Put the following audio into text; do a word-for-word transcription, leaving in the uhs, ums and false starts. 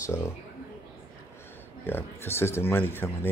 So yeah, consistent money coming in.